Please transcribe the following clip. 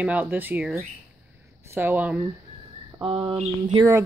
Out this year. So, here are